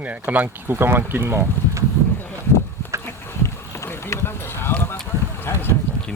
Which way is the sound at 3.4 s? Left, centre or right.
Left.